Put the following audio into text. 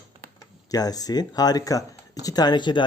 Gelsin. Harika. İki tane kedi.